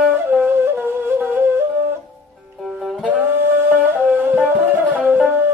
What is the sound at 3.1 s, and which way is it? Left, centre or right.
Music, right.